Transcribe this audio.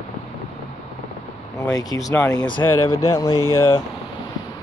The way he keeps nodding his head, evidently.